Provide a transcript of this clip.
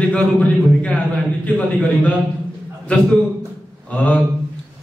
गर्नुपर्ने भूमिकाहरू हामीले के कति गर्यौँ त, जस्तो।